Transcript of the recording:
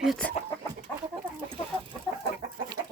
Капець.